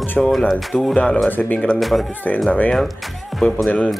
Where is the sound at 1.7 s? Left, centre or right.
Centre.